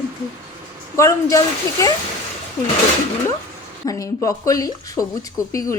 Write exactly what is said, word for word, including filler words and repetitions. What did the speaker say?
গরম জল থেকে ফুলকপিগুলো, মানে ব্রকলি, সবুজ কপিগুলো।